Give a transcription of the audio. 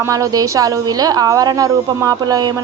గ్రామాలు, దేశాలు వీళ్ళ ఆవరణ రూపుమాపులు.